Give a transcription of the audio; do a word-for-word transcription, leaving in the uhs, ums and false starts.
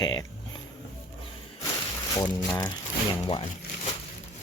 ขก คนมาอหย่างหวาน